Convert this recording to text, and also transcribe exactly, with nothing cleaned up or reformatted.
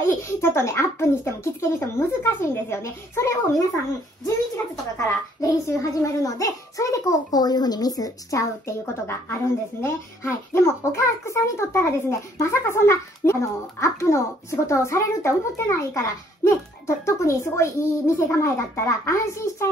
ちょっとね、アップにしても着付けにしても難しいんですよね。それを皆さん、じゅういちがつとかから練習始めるので、それでこう、こういう風にミスしちゃうっていうことがあるんですね。はい。でも、お客さんにとったらですね、まさかそんな、ね、あの、アップの仕事をされるって思ってないから、ね、と、特にすごいいい店構えだったら安心しちゃい